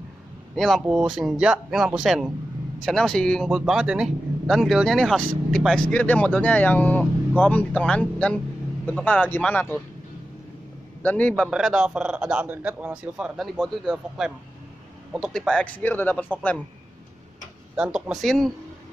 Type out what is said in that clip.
Ini lampu senja, ini lampu sen. Sennya masih ngebut banget ya nih. Dan grillnya nih khas tipe X Gear, dia modelnya yang chrome di tengah dan bentuknya gimana tuh. Dan ini bumpernya ada underguard warna silver dan di bawah itu ada fog lamp. Untuk tipe X Gear udah dapat fog lamp. Dan untuk mesin